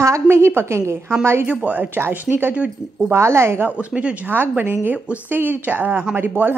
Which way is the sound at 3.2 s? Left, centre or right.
Right.